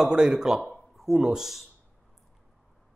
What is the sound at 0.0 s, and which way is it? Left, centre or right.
A man's voice, centre.